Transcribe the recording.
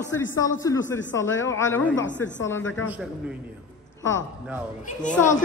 سەری ساڵە چ لۆ سەری ساڵەیە؟ ئەو عالەمە بە سەری ساڵان دەکات. شتێکم لۆی نییە. ها. نا وەڵا. ساڵ.